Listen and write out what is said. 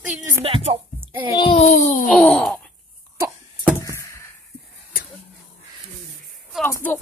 Leave this back. And oh. Oh. Oh.